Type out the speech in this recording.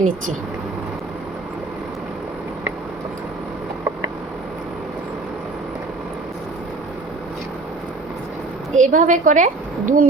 নিচ্ছি। এইভাবে করে 2।